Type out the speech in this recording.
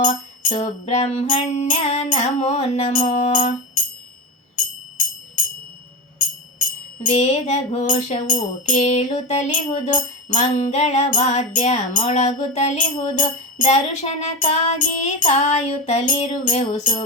ಸುಬ್ರಹ್ಮಣ್ಯ ನಮೋ ನಮೋ. ವೇದಘೋಷವು ಕೇಳುತ್ತಲಿಹುದು, ಮಂಗಳವಾದ್ಯ ಮೊಳಗುತ್ತಲಿಹುದು, ದರ್ಶನಕ್ಕಾಗಿ ಕಾಯುತ್ತಲಿರುವೆವು.